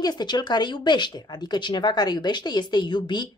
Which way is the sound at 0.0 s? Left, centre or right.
Left.